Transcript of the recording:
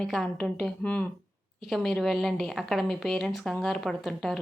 అంటుంటే, ఇక మీరు వెళ్ళండి, అక్కడ మీ పేరెంట్స్ కంగారు పడుతుంటారు.